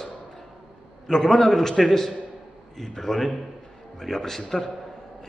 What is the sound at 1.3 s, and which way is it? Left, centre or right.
A man's voice, centre.